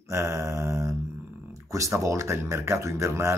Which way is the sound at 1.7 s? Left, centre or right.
Right.